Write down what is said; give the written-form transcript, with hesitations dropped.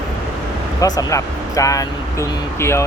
ก็สำหรับการกลึงเกลียว